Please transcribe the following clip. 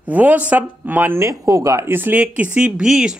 वो सब मान्य होगा। इसलिए किसी भी